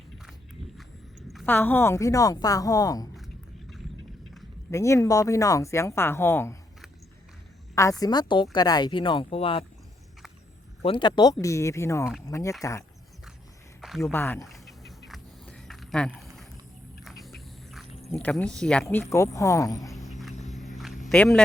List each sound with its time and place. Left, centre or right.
1.3 s speech: centre
4.7 s speech: centre
7.8 s a woman's voice: centre
10.8 s speech: left
14.0 s speech: centre
14.5 s a sound: centre
18.1 s speech: centre
20.0 s a sound: centre